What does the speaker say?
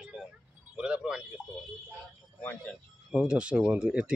ବ୍ୟସ୍ତ ହୁଅନି, ମୁରାଦାପୁର ଆଣିଛି, ବ୍ୟସ୍ତ ହୁଅନି, ମୁଁ ଆଣିଛି। ହଉ ଦର୍ଶକ ବନ୍ଧୁ, ଏତିକି।